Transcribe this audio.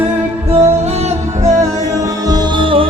건가요?